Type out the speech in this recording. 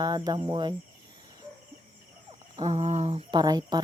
Damo ay paray-paray.